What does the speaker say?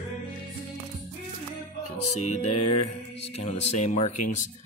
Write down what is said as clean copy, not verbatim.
You can see there, it's kind of the same markings.